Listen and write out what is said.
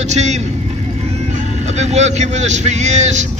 The team have been working with us for years.